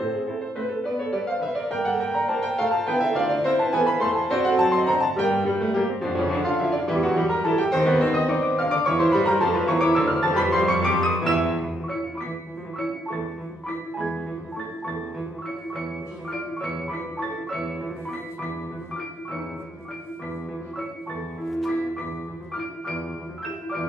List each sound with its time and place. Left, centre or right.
0.3 s music: centre
13.9 s music: centre
17.5 s music: centre
21.5 s music: centre